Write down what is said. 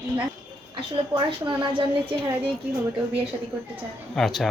না, আসলে পড়াশোনা না জানলে চেহারা দিয়ে কি হবে, কেউ বিয়ে শাদী করতে চায় না। আচ্ছা।